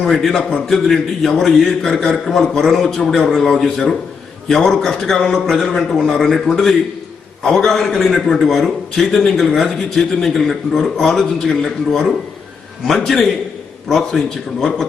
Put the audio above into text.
ఏంటి, నా ప్రత్యర్థులు ఏంటి, ఎవరు ఏ కార్యక్రమాలు కరోనా వచ్చినప్పుడు ఎవరు ఎలా చేశారు, ఎవరు కష్టకాలంలో ప్రజల వెంట ఉన్నారు అనేటువంటిది అవగాహన కలిగినటువంటి వారు, చైతన్యం కలిగిన రాజకీయ చైతన్యం కలిగినటువంటి వారు, ఆలోచించగలిగినటువంటి వారు, మంచిని ప్రోత్సహించేటువంటి వారు.